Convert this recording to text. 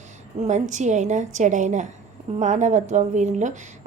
మంచి అయినా చెడైనా మానవత్వం వీరిలో.